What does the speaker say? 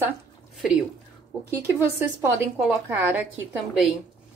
Frio. O que que vocês podem colocar aqui também?